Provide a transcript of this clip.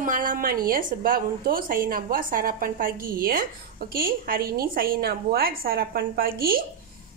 Malaman ya, sebab untuk saya nak buat sarapan pagi ya. Okey, hari ini saya nak buat sarapan pagi.